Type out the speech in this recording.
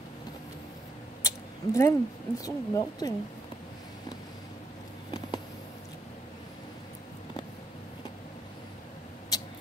Then it's all melting.